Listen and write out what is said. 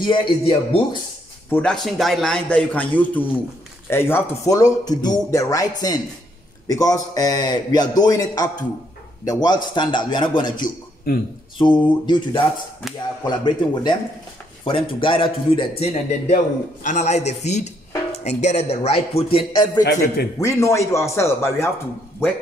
Here is their books, production guidelines that you can use to, you have to follow to do the right thing, because we are doing it up to the world standard. We are not going to joke. So due to that, we are collaborating with them for them to guide us to do the thing, and then they will analyze the feed and get at the right protein, everything. We know it ourselves, but we have to work.